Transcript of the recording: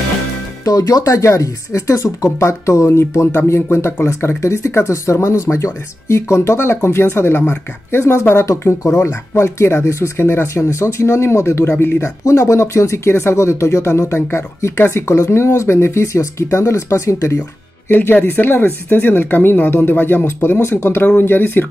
Toyota Yaris. Este subcompacto nipón también cuenta con las características de sus hermanos mayores y con toda la confianza de la marca. Es más barato que un Corolla. Cualquiera de sus generaciones son sinónimo de durabilidad. Una buena opción si quieres algo de Toyota no tan caro y casi con los mismos beneficios, quitando el espacio interior. El Yaris es la resistencia en el camino. A donde vayamos podemos encontrar un Yaris.